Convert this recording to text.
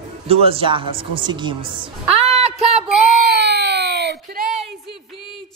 Duas jarras, conseguimos. Acabou! 3:20.